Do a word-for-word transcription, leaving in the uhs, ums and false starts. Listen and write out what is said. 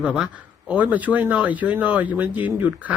แบบว่า โอ๊ยมาช่วยหน่อยช่วยหน่อยมันยืนหยุดค่ะ